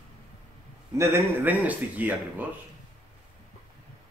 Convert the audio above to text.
Ναι, δεν είναι στη γη ακριβώς.